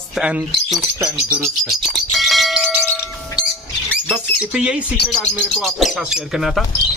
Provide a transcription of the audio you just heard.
And चुस्त and दुरुस्त है। बस इतना यही सीक्रेट आज मेरे को आपके साथ शेयर करना था।